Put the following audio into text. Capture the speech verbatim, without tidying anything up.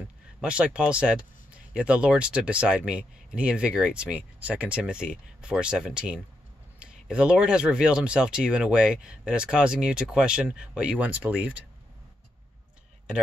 Much like Paul said, "Yet the Lord stood beside me, and he invigorates me," Second Timothy four seventeen. If the Lord has revealed himself to you in a way that is causing you to question what you once believed, and